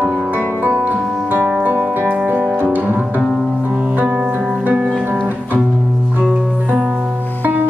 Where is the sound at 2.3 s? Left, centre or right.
Right.